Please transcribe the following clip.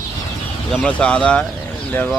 ഇത് നമ്മൾ സാധാ ലെഗോ.